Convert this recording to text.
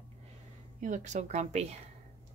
You look so grumpy.